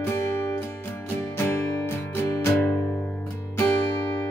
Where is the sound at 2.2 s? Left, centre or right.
Left.